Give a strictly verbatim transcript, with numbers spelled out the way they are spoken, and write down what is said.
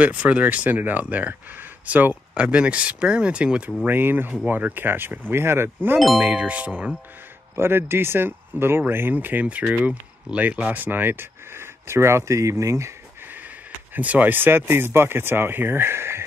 Bit further extended out there. So I've been experimenting with rainwater catchment. We had a, not a major storm, but a decent little rain came through late last night throughout the evening. And so I set these buckets out here.